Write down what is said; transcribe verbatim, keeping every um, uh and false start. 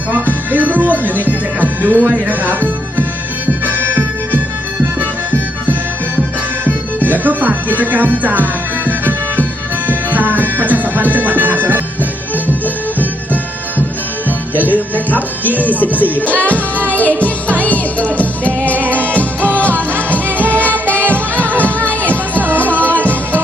ก็ได้ร่วมอยู่ในกิจกรรมด้วยนะครับ แล้วก็ฝากกิจกรรมจาก ทางประชาสัมพันธ์จังหวัดมหาสารคาม อย่าลืมนะครับ ยี่สิบสี่ อายคิดไปก็แดพ่อฮักแท้แต่ว่าอายบ่สอน